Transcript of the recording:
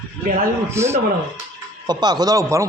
પહેલા જેવું ઉઠતું નહીં તો બનાવો. પપ્પા આખો દાડો ઊભાનું.